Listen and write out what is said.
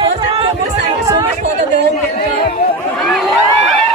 First and foremost, thank you so much for the warm welcome.